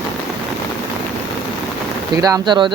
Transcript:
तिकडे आमचा रोहित.